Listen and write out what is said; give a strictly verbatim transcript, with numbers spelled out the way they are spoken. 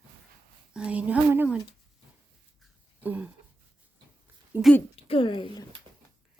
Ay, no, hang on, hang on. Mm. Good girl.